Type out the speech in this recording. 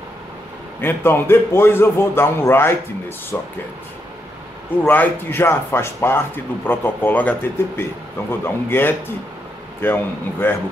Então, depois eu vou dar um write nesse socket. O write já faz parte do protocolo HTTP. Então, vou dar um get, que é um verbo.